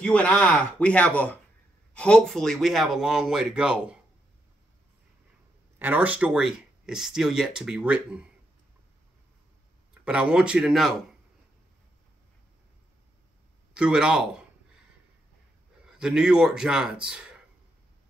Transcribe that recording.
You and I, hopefully we have a long way to go. And our story is still yet to be written. But I want you to know, through it all, the New York Giants